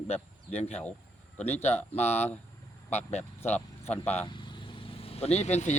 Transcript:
แบบเรียงแถว ตัวนี้จะมา ปักแบบสลับฟันปลา ตัวนี้เป็นสี